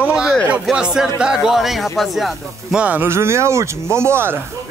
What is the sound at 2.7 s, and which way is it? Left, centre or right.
Speech, right.